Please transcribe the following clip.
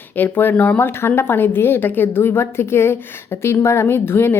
এরপরে নর্মাল ঠান্ডা পানি দিয়ে এটাকে দুইবার থেকে তিনবার আমি ধুয়ে নেব।